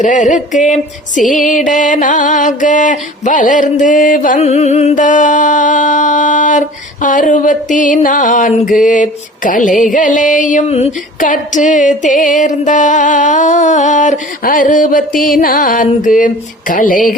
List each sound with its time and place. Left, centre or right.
0.0 s music: left